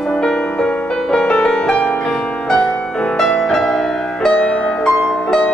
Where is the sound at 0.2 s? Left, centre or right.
Centre.